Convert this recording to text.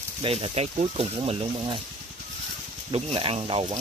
Đây là cái cuối cùng của mình luôn bạn ơi. Đúng là ăn đầu bắn.